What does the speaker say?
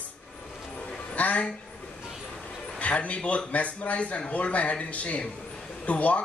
And had me both mesmerized and hold my head in shame. To walk.